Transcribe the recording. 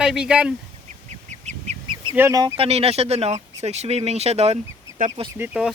Kaibigan. Yun oh, kanina siya doon oh. So, swimming siya doon. Tapos dito.